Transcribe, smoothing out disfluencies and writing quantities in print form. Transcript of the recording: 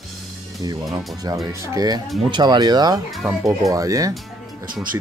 Y bueno, pues ya veis que mucha variedad tampoco hay, ¿eh? Es un sitio.